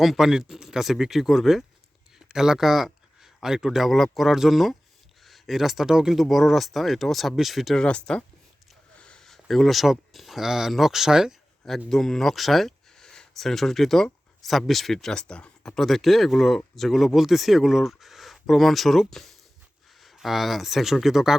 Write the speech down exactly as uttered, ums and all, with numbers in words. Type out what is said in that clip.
কোম্পানির কাছে বিক্রি করবে এলাকা আর একটু ডেভেলপ করার জন্য। এই রাস্তাটাও কিন্তু বড় রাস্তা, এটাও ছাব্বিশ ফিটের রাস্তা। এগুলো সব নকশায়, একদম নকশায় স্যাংশনকৃত ছাব্বিশ ফিট রাস্তা। আপনাদেরকে এগুলো যেগুলো বলতেছি এগুলোর প্রমাণস্বরূপ স্যাংশনকৃত কাগজ।